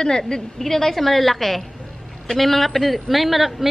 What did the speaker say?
Dito tayo sa malalaki. So, may